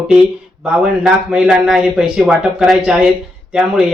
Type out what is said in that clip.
कोटी 52 लाख महिलांना हे पैसे वाटप करायचे आहेत. त्यामुळे.